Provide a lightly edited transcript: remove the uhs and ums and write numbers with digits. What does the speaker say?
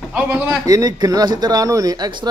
Ini generasi Terrano ini, ekstra.